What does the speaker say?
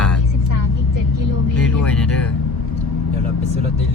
23 อีก 7 กิโลเมตร รวยๆนะเด้อ เดี๋ยวเราไปซื้อลอตเตอ